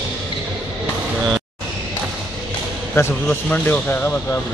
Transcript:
تاسو بس منډې وکړه، هغه به.